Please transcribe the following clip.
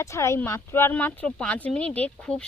ছাড়াই মাত্র আর মাত্র 5 মিনিটে খুব